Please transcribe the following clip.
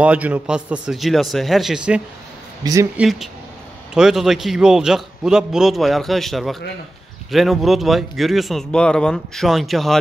Macunu, pastası, cilası, her şeysi bizim ilk Toyota'daki gibi olacak. Bu da Broadway arkadaşlar bak. Renault. Renault Broadway. Görüyorsunuz bu arabanın şu anki hali.